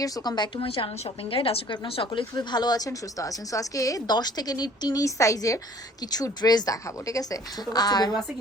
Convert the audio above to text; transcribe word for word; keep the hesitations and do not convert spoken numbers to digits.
Welcome back to my channel Shopping Guide. আশা করি আপনারা সকলেই খুবই ভালো আছেন, সুস্থ আছেন। সো আজকে দশ থেকে নিয়ে টিনি সাইজের কিছু ড্রেস দেখাবো, ঠিক আছে? আর আছে।